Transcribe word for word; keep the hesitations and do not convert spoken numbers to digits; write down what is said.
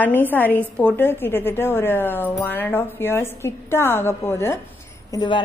Arni sarees போட்டு கிட்டத்தட்ட ஒரு one and half years கிட்ட ஆக போகுது. இது.